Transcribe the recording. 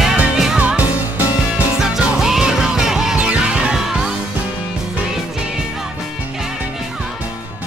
Such a hard road to hoe, y'all.